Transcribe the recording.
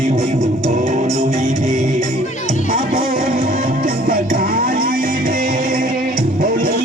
ಒಂದು ಬೌಲು ಇದೆ, ಆ ಬೌಲು ತುಂಬ ಖಾಲಿ ಇದೆ. ಬೌಲಲ್ಲಿ.